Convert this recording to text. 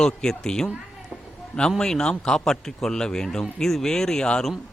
ஆரோக்கியத்தையும் நம்மை நாம் காப்பாற்றிக் கொள்ள வேண்டும். இது வேறு யாரும்.